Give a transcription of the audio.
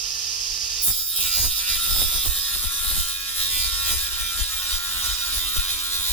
(no speech)